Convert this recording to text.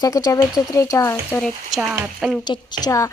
4 4 4 4 5 4.